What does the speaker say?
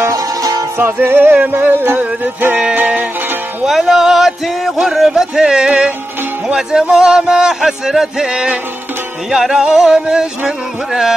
Sazê me levditê. Welatî gurbetê, wezma me hesretê, yara mij min dûr e,